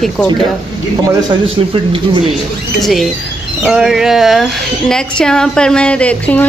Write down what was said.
ठीक हो गया। हमारे size slim fit बिल्कुल भी नहीं है। जी। और नेक्स्ट यहाँ पर मैं देख रही हूँ।